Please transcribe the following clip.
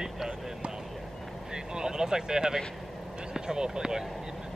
It looks like they're having trouble with footwork.